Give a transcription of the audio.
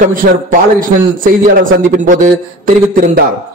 Commissioner Balakrishnan செய்தியாளர் சந்திப்பின் போது தெரிவித்திருந்தார்.